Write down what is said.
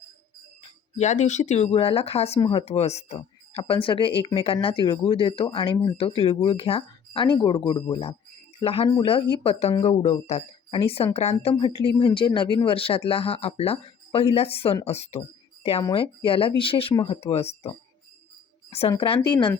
या दिवशी तिळगुळाला खास महत्त्व असतं. आपण सगळे एकमेकांना तिळगुळ देतो आणि म्हणतो, तिळगुळ घ्या आणि गोड गोड बोला. लहान मुलं ही पतंग उडवतात आणि संक्रांत म्हटली म्हणजे नवीन वर्षातला हा आपला पहिलाच सण असतो, त्यामुळे याला विशेष महत्त्व असतं. संक्रांतीनंतर.